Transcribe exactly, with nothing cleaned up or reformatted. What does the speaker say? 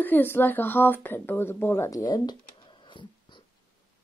It's like a half pen but with a ball at the end.